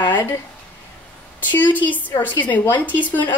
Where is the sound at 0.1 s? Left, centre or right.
Left.